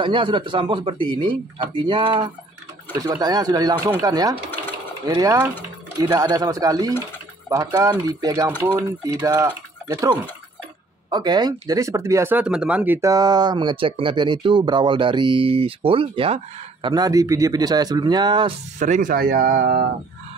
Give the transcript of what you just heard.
Kontaknya sudah tersambung seperti ini, artinya posisi kontaknya sudah dilangsungkan ya. Ini dia, tidak ada sama sekali, bahkan dipegang pun tidak nyetrum. Oke, jadi seperti biasa teman-teman, kita mengecek pengapian itu berawal dari spool ya. Karena di video-video saya sebelumnya sering saya